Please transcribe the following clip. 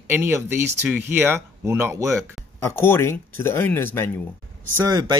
Any of these two here will not work, according to the owner's manual. So